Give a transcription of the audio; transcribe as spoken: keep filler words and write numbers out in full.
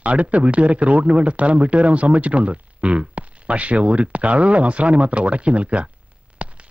അടുത്ത വീട്ടുകാരൊക്കെ റോഡിന് വേണ്ട സ്ഥലം വിട്ടുതരാൻ സമ്മതിച്ചിട്ടുണ്ട്. പക്ഷെ ഒരു കള്ള നസ്രാണി മാത്രം ഉടക്കി നിൽക്കുക.